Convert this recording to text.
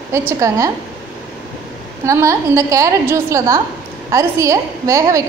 வச்சுக்கோங்க. நம்ம இந்த கேரட் ஜூஸில் தான் அரிசியை வேக வைக்க.